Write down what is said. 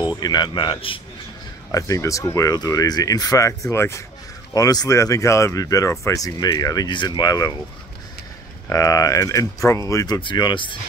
In that match, I think the schoolboy will do it easy. In fact, like, honestly, I think Kalev would be better off facing me. I think he's in my level. And probably, look, to be honest,